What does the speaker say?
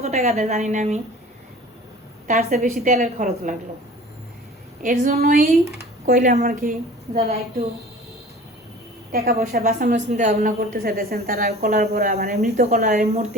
টাকা দেয় জানি না আমি, তার চেয়ে বেশি তেলের খরচ লাগলো। এর জন্যই কইলাম আর কি, যারা একটু টাকা পয়সা বাঁচানোর চিন্তা ভাবনা করতে চাইতেছেন তারা কলার বড়া মানে মৃত কলার মূর্তি।